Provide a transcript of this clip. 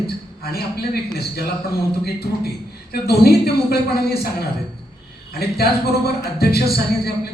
आणि आपले विकनेस, ज्याला आपण म्हणतो की त्रुटी, ते दोन्ही ते मोकळेपणाने सांगणार आहेत. आणि त्याचबरोबर अध्यक्षस्थानी जे आपले